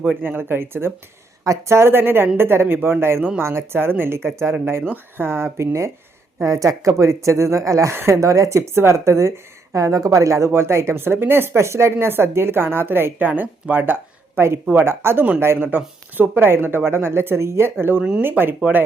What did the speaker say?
പോയിട്ട് ഞങ്ങൾ കഴിച്ചത്. അച്ചാർ തന്നെ രണ്ട് തരം വിഭവം ഉണ്ടായിരുന്നു. മാങ്ങച്ചാറ്, നെല്ലിക്കച്ചാർ ഉണ്ടായിരുന്നു. പിന്നെ ചക്ക പൊരിച്ചത്, അല്ല എന്താ പറയുക, ചിപ്സ് വറുത്തത് എന്നൊക്കെ പറയില്ല, അതുപോലത്തെ ഐറ്റംസുകൾ. പിന്നെ സ്പെഷ്യലായിട്ട് ഞാൻ സദ്യയിൽ കാണാത്തൊരു ഐറ്റമാണ് വട, പരിപ്പ് വട. അതും ഉണ്ടായിരുന്നു കേട്ടോ. സൂപ്പറായിരുന്നു കേട്ടോ വട. നല്ല ചെറിയ നല്ല ഉണ്ണി പരിപ്പ് വട.